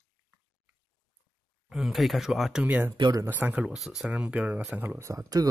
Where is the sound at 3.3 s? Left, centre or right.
Right.